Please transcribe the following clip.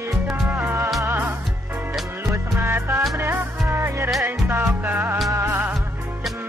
ចាចិនលួចស្នេហ៍តែម្នាក់ឯងរែងសោកាចិន។